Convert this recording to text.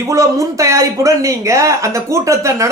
இவ்வளவு முன் தயாரிப்புடன் நீங்க அந்த கூட்டத்தை